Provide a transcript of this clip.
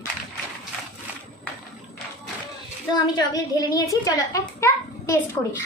তো আমি চকলেট ঢেলে নিয়েছি, চলো একটা টেস্ট করি।